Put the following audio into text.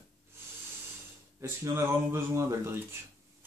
Est-ce qu'il en a vraiment besoin, Baldric?